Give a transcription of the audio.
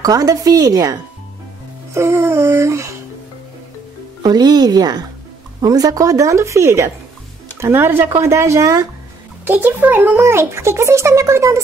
Acorda, filha. Olivia, vamos acordando, filha. Tá na hora de acordar já. O que que foi, mamãe? Por que que você está me acordando?